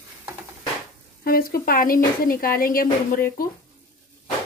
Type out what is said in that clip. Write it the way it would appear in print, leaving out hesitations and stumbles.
हम इसको पानी में से निकालेंगे मुरमुरे को।